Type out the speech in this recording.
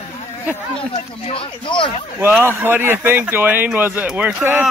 Well, what do you think, Dwayne? Was it worth it?